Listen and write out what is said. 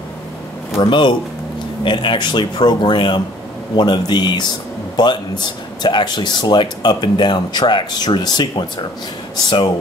remote and actually program one of these buttons to actually select up and down tracks through the sequencer. So